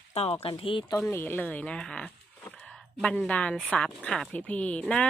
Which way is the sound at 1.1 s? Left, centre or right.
Left.